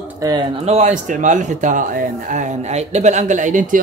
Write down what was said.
Annagoo aan isticmaalin xitaa double angle identity.